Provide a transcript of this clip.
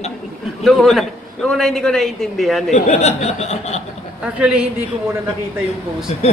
Noong una hindi ko naiintindihan eh. Actually, hindi ko muna nakita yung post.